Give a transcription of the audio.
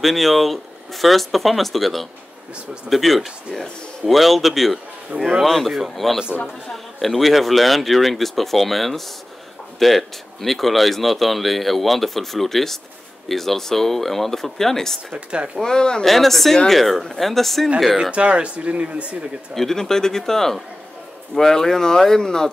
Been your first performance together. This was the debut. First, yes. World debut. The world Wonderful, debut. Wonderful. And we have learned during this performance that Nicola is not only a wonderful flutist, he's also a wonderful pianist. Spectacular. And Well, I'm not a singer. And a singer. And a guitarist. You didn't even see the guitar. You didn't play the guitar. Well, you know, I'm not.